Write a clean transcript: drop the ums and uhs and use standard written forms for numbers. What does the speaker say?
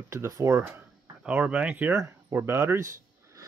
To the 4 power bank here, 4 batteries.